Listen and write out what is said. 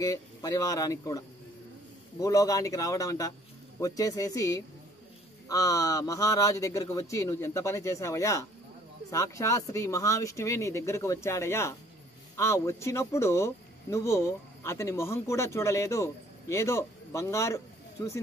పరివారానికి కూడా భూలోకానికి రావడం అంట. వచ్చేసేసి ఆ మహారాజు దగ్గరకు వచ్చి, నువ్వు ఎంత పని చేశావయ్యా, సాక్షాత్ శ్రీ మహావిష్ణువే నీ దగ్గరకు వచ్చాడయ్యా. ఆ వచ్చినప్పుడు నువ్వు అతని మొహం కూడా చూడలేదు, ఏదో బంగారు చూసి.